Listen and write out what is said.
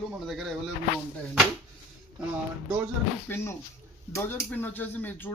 మన దగ్గర అవైలబుల్గా ఉంటాయండి. డోజర్కు pin, dozer pin వచ్చేసి మీరు.